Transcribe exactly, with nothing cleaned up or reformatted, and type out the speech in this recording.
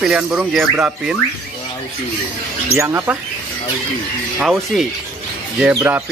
Pilihan burung zebra pin. Yang apa? Aussie. Aussie. Zebra.